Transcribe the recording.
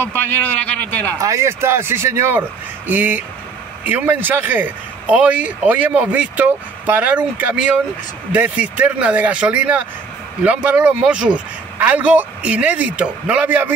Compañero de la carretera. Ahí está, sí señor. Y un mensaje. Hoy hemos visto parar un camión de cisterna de gasolina. Lo han parado los Mossos. Algo inédito. No lo había visto.